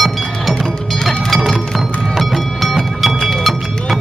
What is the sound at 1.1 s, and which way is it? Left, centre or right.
Music, centre.